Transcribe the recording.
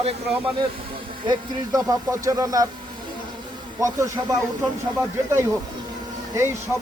তারেক রহমানের 31 দফা প্রচারণার পথসভা, উঠোন সভা যেটাই হোক, এই সভা।